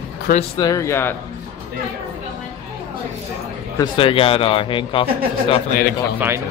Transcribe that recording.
Chris there got handcuffed and stuff, and they had to go and find him.